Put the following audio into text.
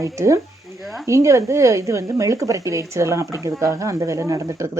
ஆயிட்டு. இங்கே வந்து இது வந்து மெழுகு புரட்டி வச்சிடலாம் அப்படிங்கிறதுக்காக அந்த வேலை நடந்துட்டு இருக்குது.